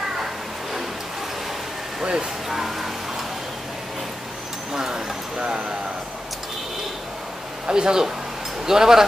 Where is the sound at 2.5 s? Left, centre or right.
Centre.